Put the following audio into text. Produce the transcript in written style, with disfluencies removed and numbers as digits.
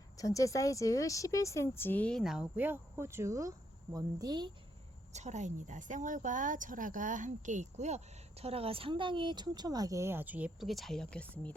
전체 사이즈 11cm 나오고요. 호주 먼디 철화입니다. 쌩얼과 철화가 함께 있고요. 철화가 상당히 촘촘하게 아주 예쁘게 잘 엮였습니다.